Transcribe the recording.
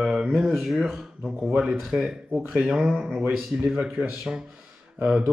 Mes mesures, donc on voit les traits au crayon, on voit ici l'évacuation d'eau.